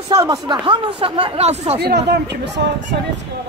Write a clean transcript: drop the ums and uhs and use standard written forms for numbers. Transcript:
Salmasınlar, hamını razı salsınlar. Bir adam kimi Sovetski.